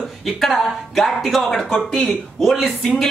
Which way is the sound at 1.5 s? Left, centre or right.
Centre.